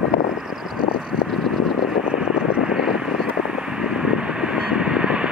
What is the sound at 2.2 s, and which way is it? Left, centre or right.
Vehicle, centre.